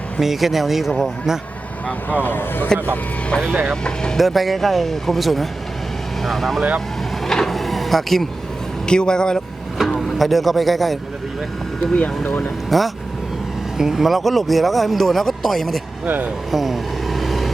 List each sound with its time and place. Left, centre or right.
0.2 s speech: centre
2.0 s speech: left
3.4 s speech: right
3.8 s vehicle: left
4.2 s speech: centre
7.3 s printer: centre
7.5 s vehicle: centre
8.9 s speech: left
10.2 s speech: centre
11.9 s speech: left
12.7 s speech: centre
13.7 s speech: centre
16.0 s speech: right
16.5 s vehicle: centre